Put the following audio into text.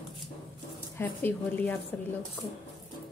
Happy Holi आप सभी लोग को।